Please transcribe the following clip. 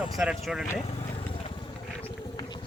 ఒకసారి అటు చూడండి.